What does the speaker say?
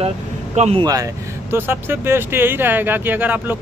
कम हुआ है। तो सबसे बेस्ट यही रहेगा कि अगर आप लोग